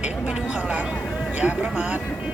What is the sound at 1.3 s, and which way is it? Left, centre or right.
Speech, centre.